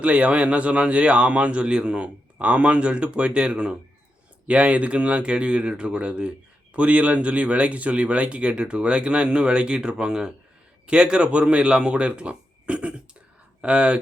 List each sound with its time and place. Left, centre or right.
0.0 s speech: right
2.4 s speech: right